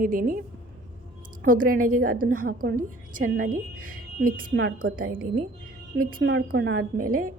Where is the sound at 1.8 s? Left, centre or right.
Right.